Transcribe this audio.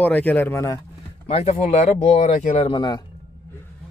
Bor akalar mana. Magnitofonlari bor akalar mana.